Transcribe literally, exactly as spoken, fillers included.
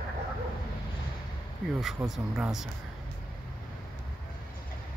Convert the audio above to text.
Już chodzą razem.